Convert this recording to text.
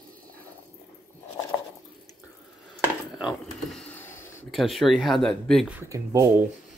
Now, because she already had that big freaking bowl.